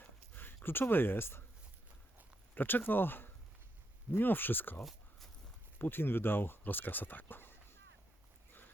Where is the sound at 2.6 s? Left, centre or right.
Left.